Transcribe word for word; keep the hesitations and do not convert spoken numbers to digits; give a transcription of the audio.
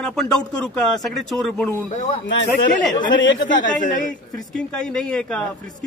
आपण डाऊट करू का सगळे चोर म्हणून? नाही, सर, केले. सर, एकच जागा आहे, सर. काही नाही, फ्रिस्किंग काही नाही आहे का? फ्रिस्किंग.